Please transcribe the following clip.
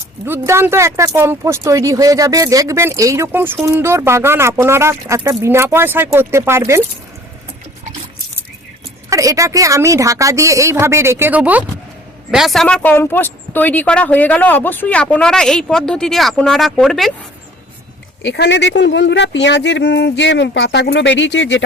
দুর্দান্ত একটা কম্পোস্ট তৈরি হয়ে যাবে। দেখবেন এইরকম সুন্দর বাগান আপনারা একটা বিনা পয়সায় করতে পারবেন। আর এটাকে আমি ঢাকা দিয়ে এইভাবে রেখে দেবো। ব্যাস, আমার কম্পোস্ট তৈরি করা হয়ে গেল। অবশ্যই আপনারা এই পদ্ধতিতে আপনারা করবেন। এখানে দেখুন বন্ধুরা, পেঁয়াজের যে পাতাগুলো বেরিয়েছে, যেটা।